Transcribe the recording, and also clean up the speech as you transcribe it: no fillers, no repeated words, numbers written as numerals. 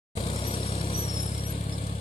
(no speech)